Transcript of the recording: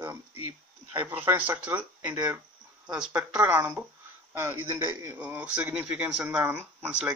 ഈ hyperfine structure അതിന്റെ Spectra കാണുമ്പോൾ ഇതിന്റെ സിഗ്നിഫിക്കൻസ് എന്താണെന്ന് മനസ്സിലാക്കി.